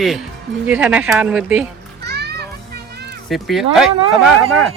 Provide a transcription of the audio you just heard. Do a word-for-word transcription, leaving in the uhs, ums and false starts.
อยู่ธนาคารหมดดิ สิบปี เฮ้ย เข้ามาเข้ามา